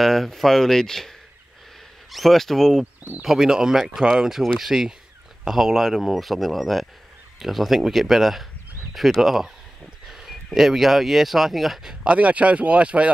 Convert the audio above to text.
Foliage. First of all, probably not a macro until we see a whole load of them or something like that, because I think we get better. Oh, there we go. Yes, I think I chose wisely.